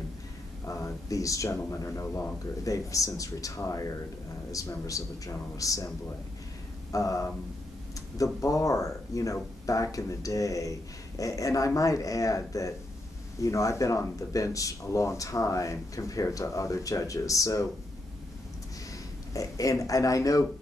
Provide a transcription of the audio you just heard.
These gentlemen are no longer, they've since retired as members of the General Assembly. The bar, you know, back in the day, and I might add that, you know, I've been on the bench a long time compared to other judges. So, and I know